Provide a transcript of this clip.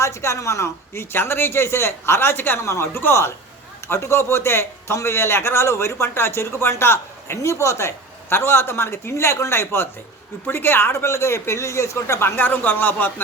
అరాచకాన్ని మనం, ఈ చంద్రయ్య చేసే అరాచకాన్ని మనం అడ్డుకోవాలి. అడ్డుకోకపోతే 90,000 ఎకరాలు వరి పంట, చెరుకు పంట అన్నీ పోతాయి. తర్వాత మనకి తిండి లేకుండా అయిపోద్ది. ఇప్పటికే ఆడపిల్లకి పెళ్లి చేసుకుంటే బంగారం కొనలేకపోతున్నారు.